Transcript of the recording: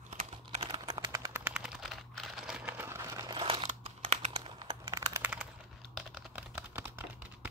(no speech)